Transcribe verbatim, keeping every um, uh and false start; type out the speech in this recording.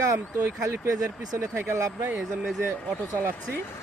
কাম, তো ওই খালি পেজের পিছনে থাকা লাভ নাই, এই জন্য যে অটো চালাচ্ছি।